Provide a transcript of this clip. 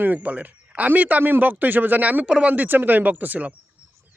ইকবালের। আমি তামিম ভক্ত হিসেবে জানি, আমি প্রমাণ দিচ্ছি আমি তামিম ভক্ত ছিলাম।